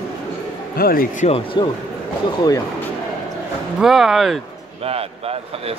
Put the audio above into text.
هاليك شوف شوف شوف خويا. بعد. بعد بعد خليه.